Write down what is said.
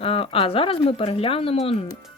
А зараз ми переглянемо.